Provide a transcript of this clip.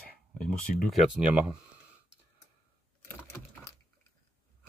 Ich muss die Glühkerzen hier machen.